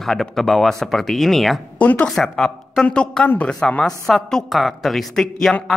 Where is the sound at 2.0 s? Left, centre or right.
Centre.